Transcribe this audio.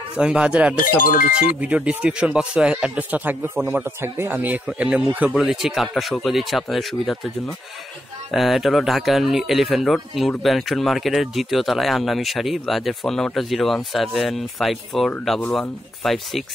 তো আমি ভাইদের অ্যাড্রেসটা বলে দিচ্ছি, ভিডিও ডিসক্রিপশন বক্সে অ্যাড্রেসটা থাকবে, ফোন নাম্বারটা থাকবে। আমি এখন এমনি মুখে বলে দিচ্ছি, কার্ডটা শো করে দিচ্ছি আপনাদের সুবিধার্থের জন্য। এটা হলো ঢাকা এলিফ্যান্ট রোড, নূর ম্যানশন মার্কেটের দ্বিতীয় তলায় আন্নামি শাড়ি। ভাইদের ফোন নাম্বারটা 017541156।